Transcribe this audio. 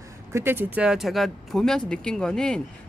그때 진짜 제가 보면서 느낀 거는.